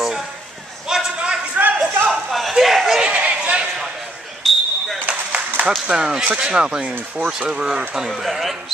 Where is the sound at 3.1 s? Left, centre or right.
Right.